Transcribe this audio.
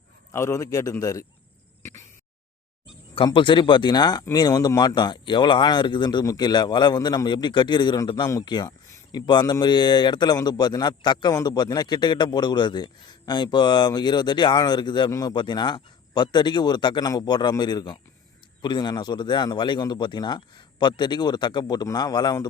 அவர் வந்து கேட்டிருந்தார். கம்பல்சரி பார்த்தீங்கன்னா மீன் வந்து மாட்டோம். எவ்வளோ ஆழம் இருக்குதுன்றது முக்கியம் இல்லை, வலை வந்து நம்ம எப்படி கட்டியிருக்கிறோன்றது தான் முக்கியம். இப்போ அந்த மாதிரி இடத்துல வந்து பார்த்தீங்கன்னா தக்கை வந்து பார்த்தீங்கன்னா கிட்ட கிட்ட போடக்கூடாது. இப்போ 20 அடி ஆழம் இருக்குது அப்படின்னு பார்த்தீங்கன்னா 10 அடிக்கு ஒரு தக்கை நம்ம போடுற மாதிரி இருக்கும். புரியுதுங்க நான் சொல்கிறது? அந்த வலைக்கு வந்து பார்த்தீங்கன்னா 10 அடிக்கு ஒரு தக்கை போட்டோம்னா வலை வந்து.